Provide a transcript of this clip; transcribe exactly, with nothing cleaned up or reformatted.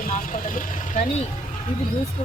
Hospital. కానీ ఇది చూసుకుంటే.